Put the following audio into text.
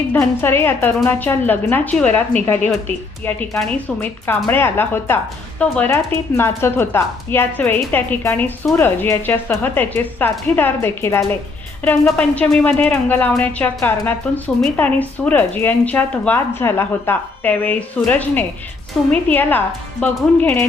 धनसरे या तरुणाच्या लग्नाची वरात निघाली होती. या ठिकाणी सुमित कांबळे आला होता. तो वरातीत नाचत होता. याचवेळी त्या ठिकाणी सूरज याच्यासह त्याचे साथीदार देखील आले. रंगपंचमीमध्ये रंग लावण्याच्या कारणातून सुमित आणि सूरज यांच्यात वाद झाला होता. त्यावेळी सूरजने सुमित याला बघून घेण्याची.